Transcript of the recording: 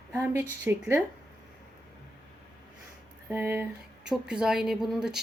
Pembe çiçekli. Çok güzel yine bunun da.